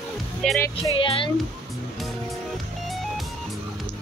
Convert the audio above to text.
Diretso yan.